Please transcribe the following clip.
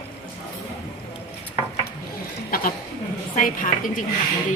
แต่กับไส้ผักจริงๆผักมันจะ